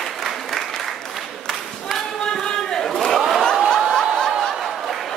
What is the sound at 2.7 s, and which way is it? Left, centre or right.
Crowd, centre.